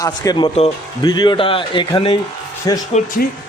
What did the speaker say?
আজকের মতো ভিডিওটা এখানেই শেষ করছি।